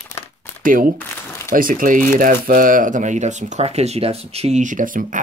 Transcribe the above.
Dill. Basically, you'd have, I don't know, you'd have some crackers, you'd have some cheese, you'd have some